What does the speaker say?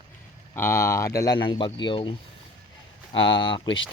Dala ng bagyong Christine.